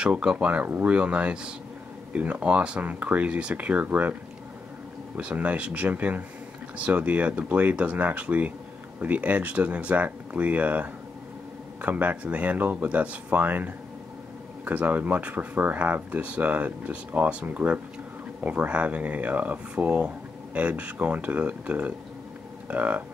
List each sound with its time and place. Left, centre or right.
0.0 s speech: centre